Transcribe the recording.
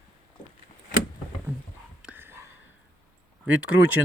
Відкручений.